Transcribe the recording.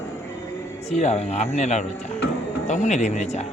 စီးတာပဲ9မိနစ်လောက်တော့ကြာ3မိနစ်4မိနစ်ကြာ။